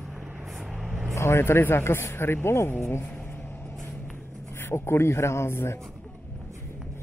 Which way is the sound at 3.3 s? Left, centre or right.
Left.